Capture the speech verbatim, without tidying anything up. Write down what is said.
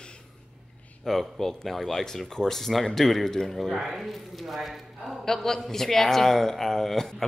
Oh, well, now he likes it, of course. He's not gonna do what he was doing earlier. Right. He's gonna be like, oh. Oh, look, he's reacting. Uh, uh, I